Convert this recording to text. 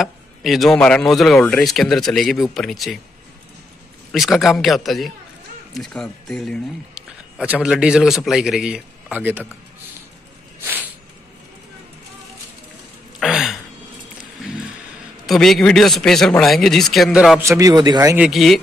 ये जो हमारा नोजल का होल्डर है इसके अंदर चलेगी भी ऊपर नीचे। इसका काम क्या होता है जी? इसका तेल लेना है। अच्छा, मतलब डीजल को सप्लाई करेगी ये आगे तक। तो अभी एक वीडियो स्पेशल बनाएंगे जिसके अंदर आप सभी को दिखाएंगे कि।